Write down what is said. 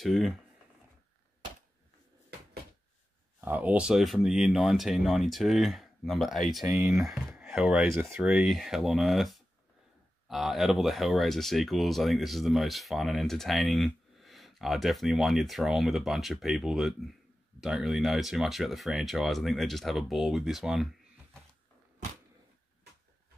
2. Also from the year 1992, number 18, Hellraiser 3, Hell on Earth. Out of all the Hellraiser sequels, I think this is the most fun and entertaining. Definitely one you'd throw on with a bunch of people that don't really know too much about the franchise. I think they just have a ball with this one.